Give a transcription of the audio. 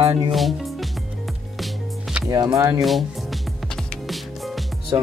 مانيو يا مانيو.